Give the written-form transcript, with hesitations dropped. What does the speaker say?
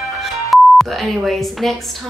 But anyways, next time.